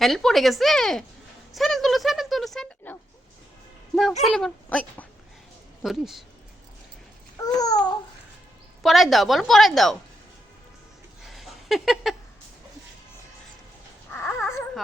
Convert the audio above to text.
Sandal পড়ে গেছে। Sandal তোলো, স্যান্ডেল তোলো, স্যান্ডেল নাও, নাও, ছেলে বল, ওই ধরিস, পড়াই দাও, বলো পড়াই দাও।